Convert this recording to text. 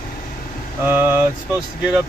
It's supposed to get up